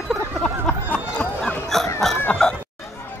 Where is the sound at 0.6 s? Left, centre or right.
Left.